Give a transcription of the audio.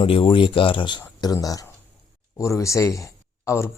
ஊழியக்காரர் இருந்தார். ஒரு விசை அவர்.